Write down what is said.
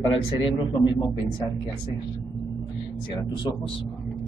Para el cerebro es lo mismo pensar que hacer. Cierra tus ojos.